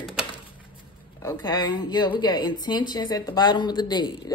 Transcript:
Okay, yeah, we got intentions at the bottom of the deck.